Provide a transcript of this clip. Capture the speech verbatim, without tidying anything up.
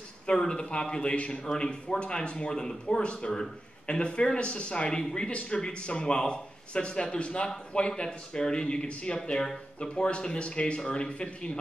Third of the population earning four times more than the poorest third, and the Fairness Society redistributes some wealth such that there's not quite that disparity, and you can see up there, the poorest in this case are earning fifteen hundred.